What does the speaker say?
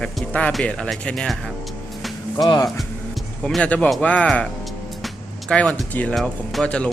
แบบกีตาร์เบสอะไรแค่เนี้ยครับ ก็ ผมอยากจะบอกว่า ใกล้วันตรุษจีนแล้วผมก็จะลง